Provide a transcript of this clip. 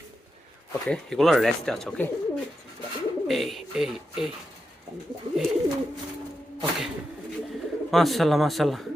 ওকে, এগুলো রেস্টে আছে। ওকে, এই এই এই এই, ওকে, মাশাল্লাহ মাশাল্লাহ।